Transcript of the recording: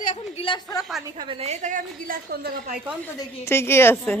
এখন গিলাস ছাড়া পানি খাবে না, এই জায়গায় আমি গিলাস কোন জায়গা পাই কোন তো দেখি। ঠিকই আছে।